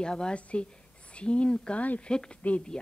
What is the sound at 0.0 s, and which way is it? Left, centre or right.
Speech, left.